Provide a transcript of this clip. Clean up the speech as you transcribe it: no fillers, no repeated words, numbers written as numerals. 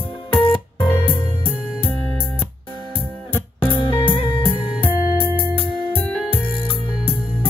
(no speech)